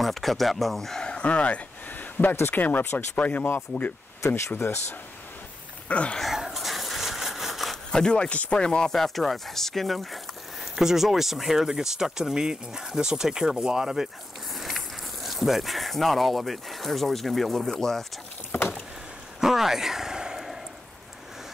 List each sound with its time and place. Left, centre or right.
0.0 s speech: centre
1.0 s a sound: left
2.5 s speech: left
4.2 s speech: left
5.9 s speech: left
6.3 s a sound: centre
7.7 s speech: centre
8.4 s chopping: centre
8.9 s speech: centre
15.2 s speech: centre
18.5 s vehicle: left
19.4 s a sound: centre